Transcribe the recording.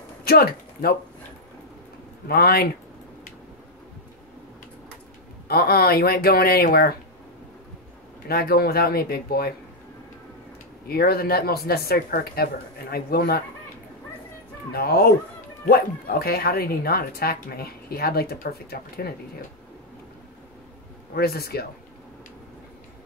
Jug! Nope. Mine. Uh-uh, you ain't going anywhere. You're not going without me, big boy. You're the most necessary perk ever, and I will not... No! What? Okay, how did he not attack me? He had, like, the perfect opportunity to. Where does this go?